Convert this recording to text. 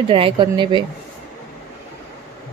Dry କରିନେବେ।